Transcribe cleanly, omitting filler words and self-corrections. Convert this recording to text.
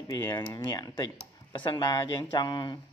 វាញាក់បន្តិចបើសិនបើយើងចង់។